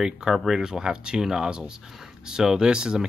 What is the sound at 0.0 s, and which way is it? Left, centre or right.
Speech, centre.